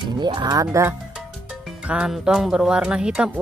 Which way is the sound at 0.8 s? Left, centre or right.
Right.